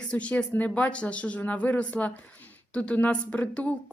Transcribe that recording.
Существ не бачила, що ж вона виросла тут у нас в притулку.